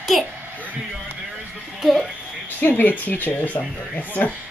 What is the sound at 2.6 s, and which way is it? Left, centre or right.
Speech, left.